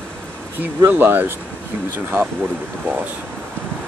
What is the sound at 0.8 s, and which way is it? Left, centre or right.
Speech, right.